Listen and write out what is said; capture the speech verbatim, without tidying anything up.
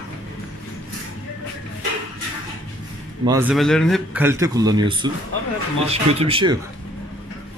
Malzemelerin hep kalite kullanıyorsun. Abi hep Hiç kötü bir şey yok.